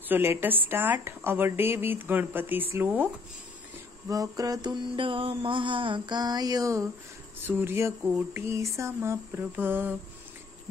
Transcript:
So let us start our day with Ganpati Slok. Vakratunda Mahakaya Suryakoti Samaprabha.